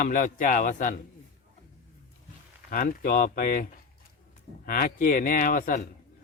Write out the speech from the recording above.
ำแล้วจ้าว่าสั้น หันจอไป หาเก้แน่ว่าสั้น